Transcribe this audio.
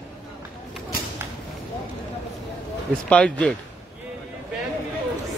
SpiceJet.